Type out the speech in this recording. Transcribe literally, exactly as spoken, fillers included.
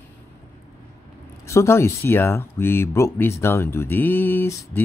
So now you see, uh, we broke this down into this, this.